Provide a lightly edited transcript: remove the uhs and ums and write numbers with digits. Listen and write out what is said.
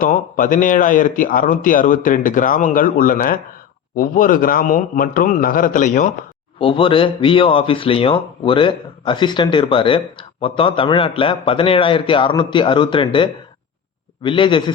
மொத்தம் 17,662 கிராமங்கள் உள்ளன. ஒவ்வொரு கிராமம் மற்றும் நகரத்துலையும் ஒவ்வொரு விஓ ஆஃபீஸ்லேயும் ஒரு அசிஸ்டண்ட் இருப்பார். மொத்தம் தமிழ்நாட்டில் 17,662 வில்லேஜ்.